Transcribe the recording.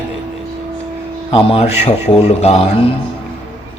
আমার সকল গান।